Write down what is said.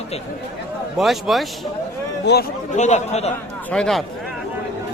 বয়স বয়স? বয়স 6 দাঁত, 6 দাঁত। 6 দাঁত।